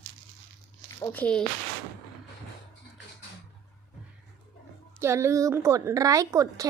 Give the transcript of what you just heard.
โอเค อย่าลืมกดไลค์กดแช